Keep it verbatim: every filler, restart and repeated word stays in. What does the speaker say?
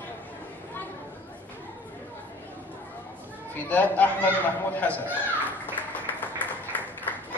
فداء أحمد محمود حسن.